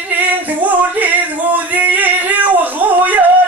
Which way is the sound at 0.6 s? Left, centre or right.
Right.